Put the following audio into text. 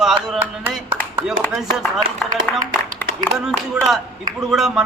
ఆధ్వర్యంలోనే ఈ యొక్క పెన్షన్ సాధించగలిగినాం. ఇక నుంచి కూడా ఇప్పుడు కూడా మన.